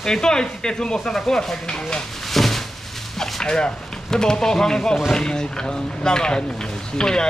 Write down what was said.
下带一块剩无30块啊，头前一啊。哎呀，这无多空的看袂。六啊，八啊。